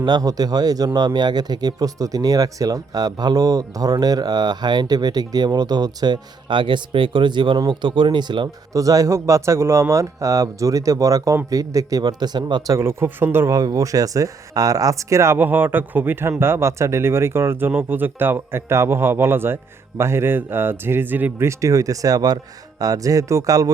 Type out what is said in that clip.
না হতে হয়, এজন্য আমি আগে থেকে প্রস্তুতি নিয়ে রাখছিলাম। ভালো ধরনের হাই অ্যান্টিবায়োটিক দিয়ে মূলত হচ্ছে আগে স্প্রে করে জীবাণুমুক্ত করে নিয়েছিলাম। তো যাই হোক, বাচ্চাগুলো আমার ঝুড়িতে ভরা কমপ্লিট, দেখতেই পারতেছেন বাচ্চাগুলো খুব সুন্দরভাবে বসে আছে। আর আজকের আবহাওয়াটা খুবই ঠান্ডা, বাচ্চা ডেলিভারি করার জন্য উপযুক্ত একটা আবহাওয়া বলা যায়। বাহিরে ঝিরিঝিরি বৃষ্টি হইতেছে, আবার যেহেতু কাল।